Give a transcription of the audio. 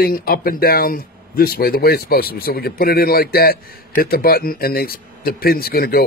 Up and down this way, the way it's supposed to be. So we can put it in like that, hit the button, and the pin's going to go